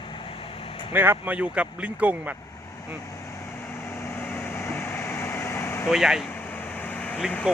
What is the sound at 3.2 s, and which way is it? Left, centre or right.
Vehicle, left.